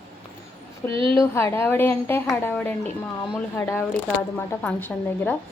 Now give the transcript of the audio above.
Full హడావిడి అంటే హడావిడి అండి, మామూలు హడావిడి కాదన్నమాట ఫంక్షన్ దగ్గర.